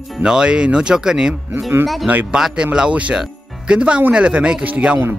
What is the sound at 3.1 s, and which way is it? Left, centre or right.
Speech, right.